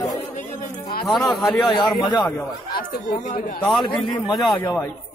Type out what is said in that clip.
खाना खा लिया यार, मजा आ गया भाई। आज तो बहुत ही मजा। दाल पी ली, मजा आ गया भाई।